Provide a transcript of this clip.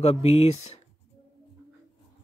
20।